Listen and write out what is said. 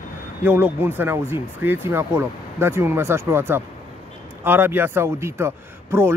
E un loc bun să ne auzim. Scrieți-mi acolo, dați-mi un mesaj pe WhatsApp. Arabia Saudită Pro.